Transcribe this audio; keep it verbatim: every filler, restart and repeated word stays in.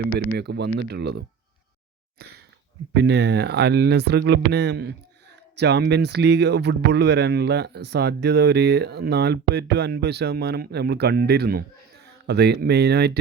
പെരുമയൊക്കെ വന്നിട്ടുള്ളത്. പിന്നെ അൽ നസർ ക്ലബിന് ചാമ്പ്യൻസ് ലീഗ് ഫുട്ബോളിൽ വരാനുള്ള സാധ്യത ഒരു നാൽപ്പത് ടു അൻപത് ശതമാനം നമ്മൾ കണ്ടിരുന്നു. അത് മെയിനായിട്ട്.